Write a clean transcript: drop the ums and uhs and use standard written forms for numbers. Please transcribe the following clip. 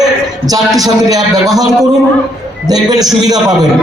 যাত্রী সাথীর অ্যাপ ব্যবহার করুন, দেখবেন সুবিধা পাবেন।